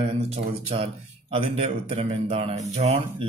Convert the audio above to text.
എന്ന് ചോദിച്ചാൽ അതിന്റെ ഉത്തരം എന്താണ്? ജോൺ.